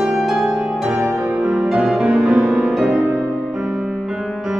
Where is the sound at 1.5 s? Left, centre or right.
Centre.